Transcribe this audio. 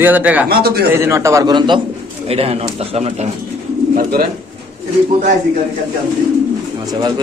2000 টাকা। মাত্র 2000। এই যে নটটা বার করেন তো, এটা হ্যাঁ নটটা সামনেরটা, হ্যাঁ বার করেন। এটা কোথায় আছে? কালকে আনছি। আচ্ছা বার।